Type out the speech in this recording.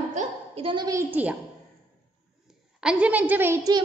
നമുക്ക് ഇതൊന്ന് വെയിറ്റ് ചെയ്യാം. 5 മിനിറ്റ് വെയിറ്റ്.